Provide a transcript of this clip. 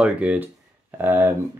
So good.